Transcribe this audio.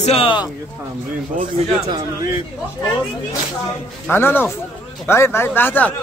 می‌گه تمرین، باز می‌گه تمرین. حنانوف وای وای وحدت.